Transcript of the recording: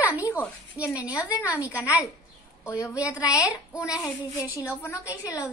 Hola amigos, bienvenidos de nuevo a mi canal. Hoy os voy a traer un ejercicio de xilófono que hice los